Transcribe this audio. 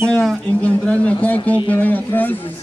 Pueda encontrar a Juaco por ahí atrás.